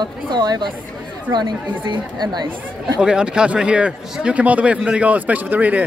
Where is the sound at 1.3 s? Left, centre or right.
Right.